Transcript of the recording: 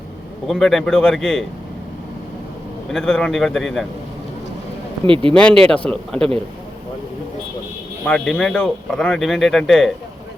Hukumpeta MPDO గారికి వినతి పత్రం ఇవ్వడం జరిగిందండి. మీ డిమాండ్ ఏంటి అసలు? అంటే మీరు మా డిమాండ్, ప్రధాన డిమాండ్ ఏంటంటే,